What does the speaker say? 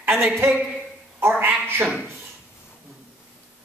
And they take our actions.